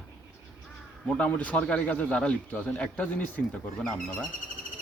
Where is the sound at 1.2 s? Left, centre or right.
Centre.